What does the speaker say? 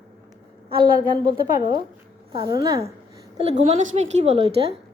আল্লাহর গান বলতে পারো? পারো না? তাহলে ঘুমানোর সময় কি বলো এটা?